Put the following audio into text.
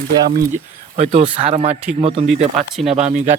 আমি হয়তো সার মার ঠিক মতন দিতে পারছি না বা আমি গাছ।